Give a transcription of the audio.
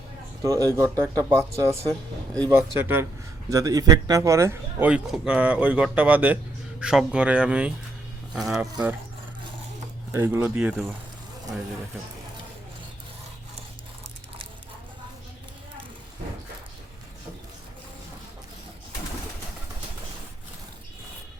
তো এই ঘরটা একটা বাচ্চা আছে, এই বাচ্চাটার যাতে ইফেক্ট না পড়ে ওই ঘরটা বাদে সব ঘরে আমি আপনার এইগুলো দিয়ে দেবো। এই যে দেখেন।